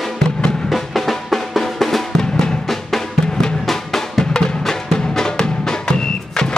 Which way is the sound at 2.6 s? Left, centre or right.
Centre.